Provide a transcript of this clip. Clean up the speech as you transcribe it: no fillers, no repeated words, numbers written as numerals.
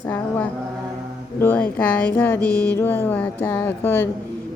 สาวา ด้วยกายก็ดีด้วยวาจาก็ดี